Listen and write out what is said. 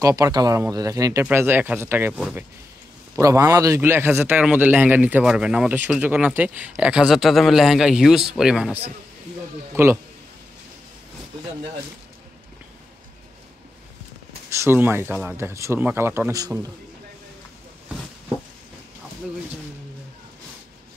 Copper কালারের মধ্যে দেখেন, এটার প্রাইস 1000 টাকায় পড়বে। পুরো বাংলাদেশগুলো 1000 টাকার মধ্যে লেহেঙ্গা নিতে পারবেন। আমাদের সূর্যকন্যাতে 1000 টাকা দামের লেহেঙ্গা হিউজ পরিমাণ আছে। খোলো, সুরমাই কালার দেখেন, সুরমা কালারটা অনেক সুন্দর।